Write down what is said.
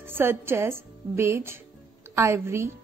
Such as beige, ivory,